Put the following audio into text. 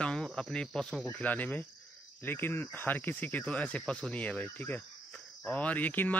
हूँ अपने पशुओं को खिलाने में, लेकिन हर किसी के तो ऐसे पशु नहीं है भाई, ठीक है। और यकीन।